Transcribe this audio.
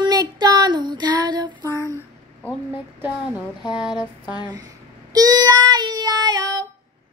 MacDonald had a farm. Old MacDonald had a farm. E-I-E-I-O.